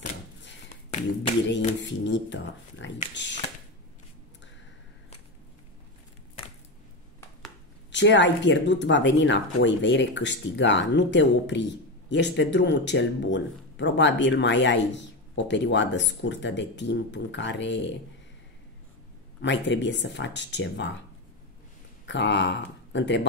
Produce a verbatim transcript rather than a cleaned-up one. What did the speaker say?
Iubire infinită aici. Ce ai pierdut va veni înapoi, vei recâștiga, nu te opri, ești pe drumul cel bun. Probabil mai ai o perioadă scurtă de timp în care mai trebuie să faci ceva. Ca întrebare.